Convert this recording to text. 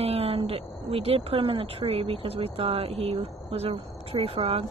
And we did put him in the tree because we thought he was a tree frog.